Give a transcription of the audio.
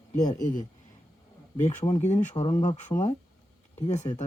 Clear? এই যে বেগ সমান কি জানি? সরণ ভাগ সময়, ঠিক আছে?